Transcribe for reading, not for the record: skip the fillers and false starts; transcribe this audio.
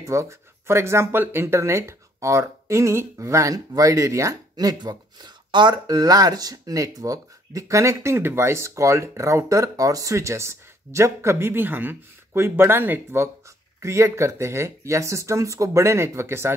Network, for example internet or any WAN, wide area network or large network, the connecting device called router or switches. जब कभी भी हम कोई बड़ा network create करते हैं या सिस्टम्स को बड़े नेटवर्क के साथ।